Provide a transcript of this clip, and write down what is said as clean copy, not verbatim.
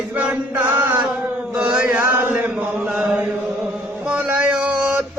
Bhandar Dayal মৌলায় মৌলায়।